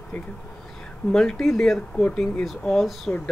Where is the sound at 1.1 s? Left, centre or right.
Centre.